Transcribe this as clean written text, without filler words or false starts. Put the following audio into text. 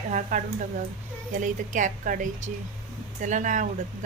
हा काढून टाका. याला इथं कॅप काढायची, त्याला नाही आवडत.